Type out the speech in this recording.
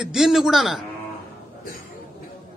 దీన్ని కూడా.